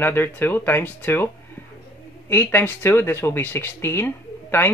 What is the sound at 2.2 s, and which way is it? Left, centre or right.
Speech, left.